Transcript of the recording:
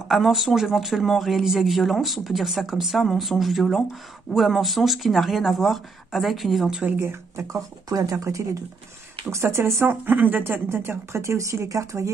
Un mensonge éventuellement réalisé avec violence, on peut dire ça comme ça, un mensonge violent, ou un mensonge qui n'a rien à voir avec une éventuelle guerre. D'accord? Vous pouvez interpréter les deux. Donc, c'est intéressant d'interpréter aussi les cartes, vous voyez.